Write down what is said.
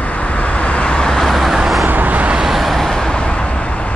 (no speech)